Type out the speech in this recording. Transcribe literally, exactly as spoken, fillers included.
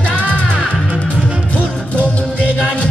불통 대가리.